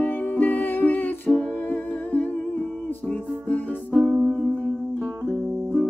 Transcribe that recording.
Reindeer returns with the sun.